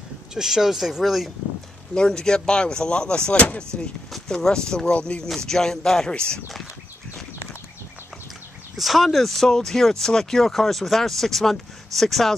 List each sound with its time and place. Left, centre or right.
0.3 s speech: centre
2.0 s speech: centre
4.3 s speech: centre
5.3 s speech: centre
8.7 s speech: centre